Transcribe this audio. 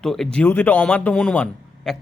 তো যেহেতু এটা অমাধ্যম অনুমান, একটা।